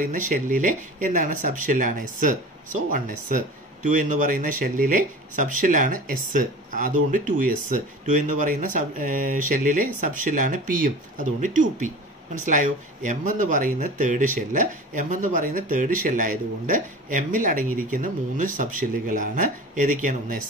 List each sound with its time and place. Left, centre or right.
0.0 s speech: right